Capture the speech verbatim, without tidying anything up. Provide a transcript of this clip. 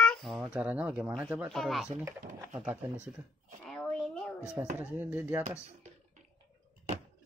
Oh, caranya bagaimana? Coba taruh di sini. Letakin di situ. Ayo ini. Dispenser sini di, di atas.